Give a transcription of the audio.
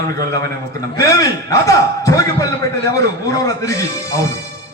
వెళ్దామని అనుకున్నాం. దేవి నాథ, జోగిపల్లి పెట్టేది ఎవరు? ఊరూర తిరిగి. అవును.